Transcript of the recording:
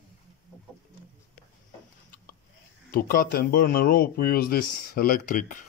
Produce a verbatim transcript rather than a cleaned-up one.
To cut and burn a rope, we use this electric.